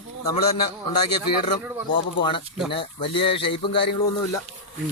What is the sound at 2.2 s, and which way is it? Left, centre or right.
Speech, centre.